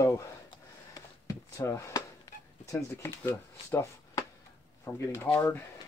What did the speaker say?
So it tends to keep the stuff from getting hard.